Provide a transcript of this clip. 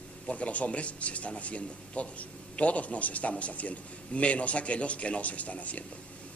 Porque los hombres se están haciendo, todos. Todos nos estamos haciendo, menos aquellos que no se están haciendo.